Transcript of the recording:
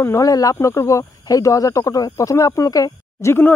নহ'লে লাভ নকৰিব সেই 10,000 টকাটো। প্ৰথমে আপোনালোকে যিকোনো।